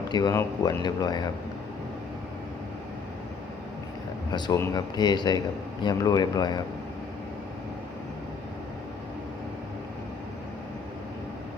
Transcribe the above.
ที่ว่าเรากวนเรียบร้อยครับ ผสมครับเทใส่กับยำโรเรียบร้อยครับ